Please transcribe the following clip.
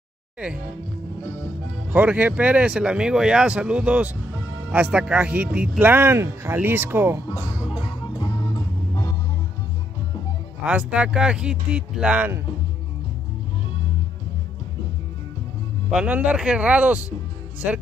Jorge Pérez, el amigo allá, saludos hasta Cajititlán, Jalisco. Hasta Cajititlán. Para no andar gerrados cerca.